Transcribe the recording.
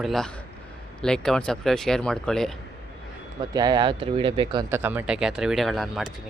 ಮಾಡಿಲ್ಲ, like, comment, subscribe, share ಮಾಡ್ಕೊಳ್ಳಿ. ಮತ್ತು ಯಾವ ಯಾವ ಥರ ವೀಡಿಯೋ ಬೇಕು ಅಂತ ಕಮೆಂಟ್ ಹಾಕಿ, ಆ ಥರ ವೀಡಿಯೋಗಳು ನಾನು ಮಾಡ್ತೀನಿ.